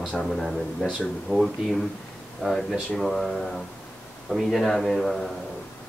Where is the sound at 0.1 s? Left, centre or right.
Centre.